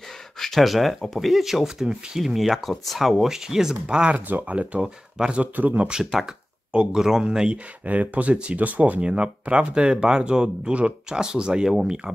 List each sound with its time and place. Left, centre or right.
0.4 s speech: centre
4.3 s speech: right
4.8 s speech: centre
5.4 s speech: right
6.7 s speech: centre
7.8 s speech: right